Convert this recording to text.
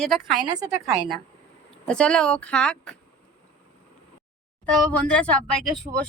যেটা খাই না সেটা খাই না। তো চলো ও খাক। তো বন্ধুরা সবাইকে শুভ।